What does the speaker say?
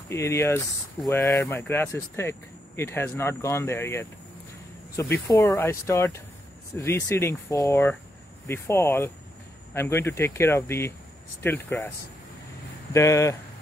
Areas where my grass is thick, it has not gone there yet. So before I start reseeding for the fall, I'm going to take care of the stiltgrass. The